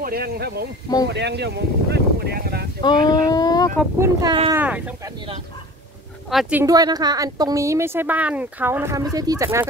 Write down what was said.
หัวแดงครับผม มง หัวแดงเดียวมงหัวแดงนะ อ๋อ ขอบคุณค่ะ สำคัญนี่ละ จริงด้วยนะคะ อันตรงนี้ไม่ใช่บ้านเขานะคะ ไม่ใช่ที่จัดงาน